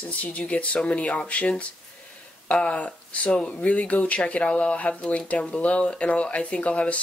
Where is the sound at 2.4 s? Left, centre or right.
Left.